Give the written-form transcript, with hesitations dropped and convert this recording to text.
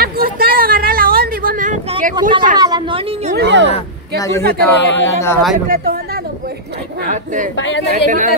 Ha costado agarrar la onda y vos me vas a querer cortar las alas. No, niño, no. ¿Qué culpa que le los secretos andando, pues? Vaya, una viejita.